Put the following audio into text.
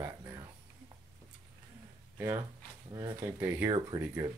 Now. Yeah, I think they hear pretty good.